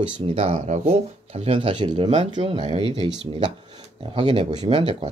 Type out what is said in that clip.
있습니다. 라고 단편 사실들만 쭉 나열이 되어 있습니다. 네, 확인해 보시면 될 것 같습니다.